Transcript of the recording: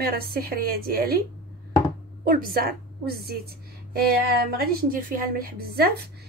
السحريه ديالي والبزار والزيت. ما غاديش ندير فيها الملح بزاف.